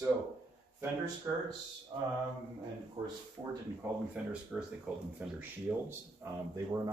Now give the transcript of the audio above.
So fender skirts, and of course Ford didn't call them fender skirts, they called them fender shields. They were an